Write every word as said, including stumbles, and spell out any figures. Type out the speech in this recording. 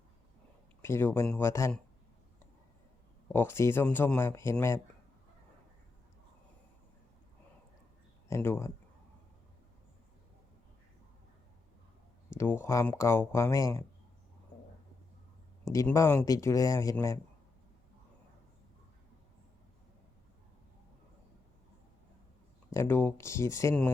พี่ดูเป็นหัวท่าน ออกสีส้มๆมาเห็นไหมครับ นั่นดูครับ ดูความเก่าความแห้งครับ ดินเบ้ายังติดอยู่เลยครับเห็นไหมครับ จะดูขีดเส้นมือ